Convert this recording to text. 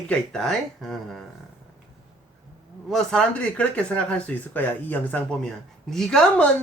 얘기가 있다. 뭐 사람들이 그렇게 생각할 수 있을 거야. 이 영상 보면 네가 뭔.